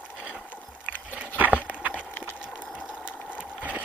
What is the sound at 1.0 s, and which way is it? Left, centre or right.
Biting, right.